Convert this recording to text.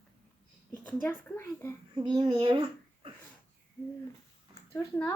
İkinci askı nerede? Bilmiyorum. Dur, ne?